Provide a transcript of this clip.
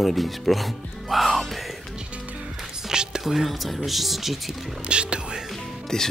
One of these, bro. Wow, babe. Just do it. The one outside was just a GT3. Just do it. This